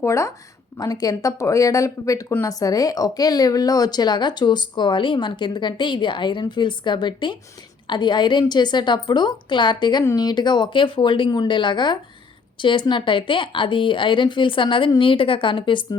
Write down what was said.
కూడా మనకి ఎంత ఎడల్పు పెట్టుకున్నా సరే ఒకే లెవెల్లో వచ్చేలాగా చూసుకోవాలి మనకి. ఎందుకంటే ఇది ఐరన్ ఫీల్స్ కాబట్టి అది ఐరన్ చేసేటప్పుడు క్లారిటీగా నీట్గా ఒకే ఫోల్డింగ్ ఉండేలాగా చేసినట్టయితే అది ఐరన్ ఫీల్స్ అన్నది నీట్గా కనిపిస్తుంది.